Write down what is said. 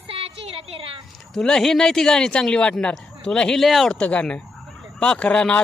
चेहरा तेरा. तुला ही नाही ती गाणी चांगली वाटणार, तुला ही लय आवडतं गाणं पाखरांना.